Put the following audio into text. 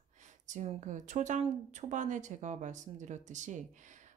지금 그 초반에 제가 말씀드렸듯이